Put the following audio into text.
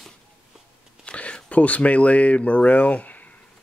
Post Melee Morel.